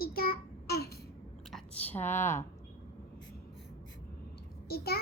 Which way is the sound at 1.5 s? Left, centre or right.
Centre.